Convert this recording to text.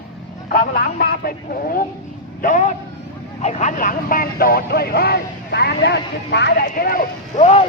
ข้างหลังมาเป็นฝูงโดด ไอ้คันหลังแม่งโดดด้วยเฮ้ยแซงแล้วชิบหายได้เดียวเฮ้ย